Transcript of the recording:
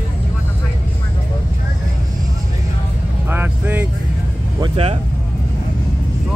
Do you want the high beam or the low beam? I think, what's that?